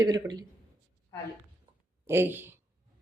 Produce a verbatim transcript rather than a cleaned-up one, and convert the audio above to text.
ಬೇರೆ ಕೊಡಲಿ. ಖಾಲಿ. ಏಯ್.